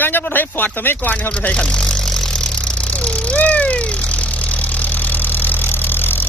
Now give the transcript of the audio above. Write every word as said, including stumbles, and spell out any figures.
กันครับรถไถฟอร์ดสมัยก่อนครับรถไถคัน